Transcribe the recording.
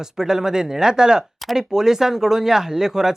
हॉस्पिटलमध्ये नेण्यात आलं आणि पोलिसांकडून या हल्लेखोराचं